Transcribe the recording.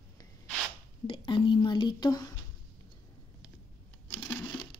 De animalito.